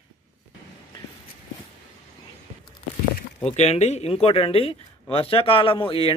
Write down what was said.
Okay అండి. ఇంకోటండి, వర్షాకాలము ఈ